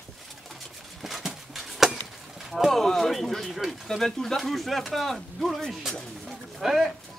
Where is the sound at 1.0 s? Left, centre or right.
Centre.